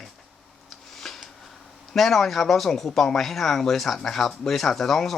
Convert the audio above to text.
แน่นอนครับเราส่งคูปองไปให้ทางบริษัทนะครับ บริษัทจะต้องส่ง